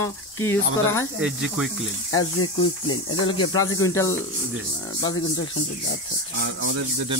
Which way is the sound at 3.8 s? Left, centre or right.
Centre.